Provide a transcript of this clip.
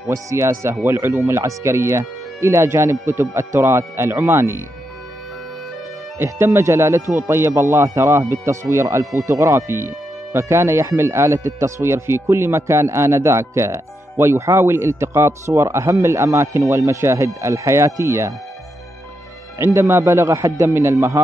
والسياسة والعلوم العسكرية، إلى جانب كتب التراث العماني. اهتم جلالته طيب الله ثراه بالتصوير الفوتوغرافي، فكان يحمل آلة التصوير في كل مكان آنذاك، ويحاول التقاط صور أهم الأماكن والمشاهد الحياتية. عندما بلغ حدا من المهارة.